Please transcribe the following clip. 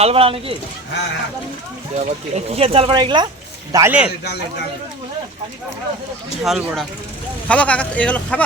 ঝাল বড়া নাকি? কিসের ঝাল বড়া এগুলা? ডালের ঝাল বড়া। খাবা কাকা, এগুলো খাবা?